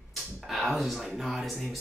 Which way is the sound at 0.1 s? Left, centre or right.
Centre.